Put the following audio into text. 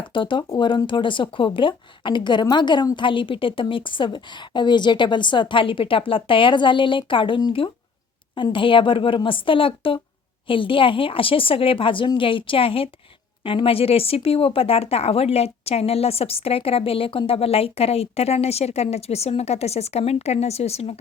लागतो तो. वरून थोडंसं खोबरं आणि गरमागरम थालीपीठ तर मिक्स व्हेजिटेबल्स थालीपीठ आपला तयार झालेलं आहे. काढून घेऊ आणि दह्याबरोबर मस्त लागतो, हेल्दी आहे. असे सगळे भाजून घ्यायचे आहेत. आणि माझी रेसिपी व पदार्थ आवडल्या चॅनलला सबस्क्राईब करा, बेल आयकॉन दाबा, लाईक करा, इतरांना शेअर करण्यास विसरू नका, तसेच कमेंट करण्यास विसरू नका.